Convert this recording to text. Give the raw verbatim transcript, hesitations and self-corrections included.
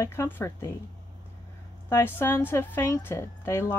I comfort thee? Thy sons have fainted, they lie.